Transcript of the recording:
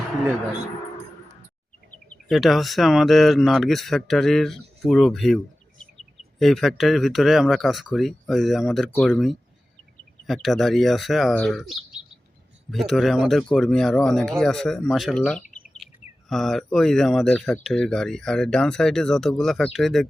গাড়ি। এটা হচ্ছে আমাদের নার্গিস ফ্যাক্টরির পুরো ভিউ। এই ফ্যাক্টরির ভিতরে আমরা কাজ করি। ওই যে আমাদের কর্মী একটা দাঁড়িয়ে আছে, আর ভিতরে আমাদের কর্মী আরো অনেকেই আছে মাশাল্লাহ। আর ওই যে আমাদের ফ্যাক্টরির গাড়ি। আর ডান সাইডে যতগুলো ফ্যাক্টরি।